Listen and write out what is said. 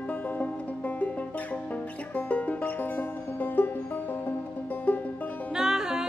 Night.